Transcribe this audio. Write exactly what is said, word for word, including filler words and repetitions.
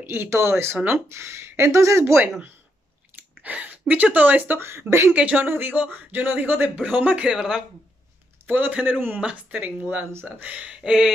Y todo eso, ¿no? Entonces, bueno, dicho todo esto, ven que yo no digo, yo no digo de broma que de verdad puedo tener un máster en mudanza. Eh,